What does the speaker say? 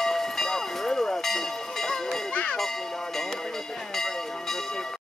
Now, if you're interested, they're going to be coupling on to the other end of the train.